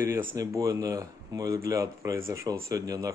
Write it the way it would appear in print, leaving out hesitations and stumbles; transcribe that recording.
Интересный бой, на мой взгляд, произошел сегодня на